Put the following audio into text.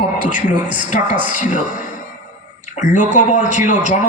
ছিল, স্ট্যাটাস ছিল, লোকবল ছিল, জন।